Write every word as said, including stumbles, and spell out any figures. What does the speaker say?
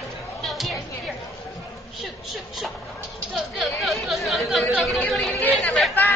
No, here, here. Shoot, shoot, shoot. Go, go, go, go, go, go, go, go, go, go, go. Number five.